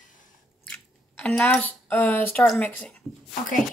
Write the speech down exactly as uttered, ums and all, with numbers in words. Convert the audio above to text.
And now uh, start mixing. Okay.